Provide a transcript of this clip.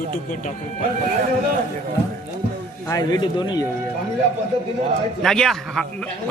हा व्हिडिओ दोन्ही येऊ. चांगल्या पद्धतीने राहायचं. नाग्या.